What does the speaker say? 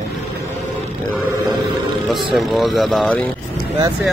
बसें बहुत ज़्यादा आ रही हैं। वैसे।